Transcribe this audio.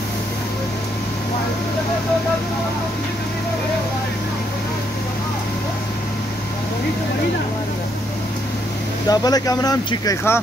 دا بله کامره هم چیک کړئ ښه.